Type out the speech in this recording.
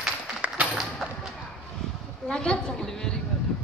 La gazzella.